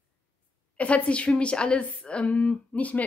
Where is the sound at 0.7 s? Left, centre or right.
Left.